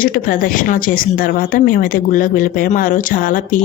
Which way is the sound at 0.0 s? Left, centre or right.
Left.